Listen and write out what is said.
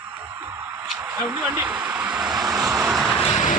വണ്ടി.